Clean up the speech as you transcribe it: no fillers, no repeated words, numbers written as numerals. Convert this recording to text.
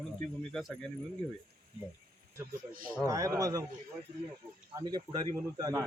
म्हणून ती भूमिका सगळ्यांनी मिळून घेऊया. शब्द पाहिजे. काय तुम्हाला सांगतो, आम्ही काय पुढारी म्हणून आलो.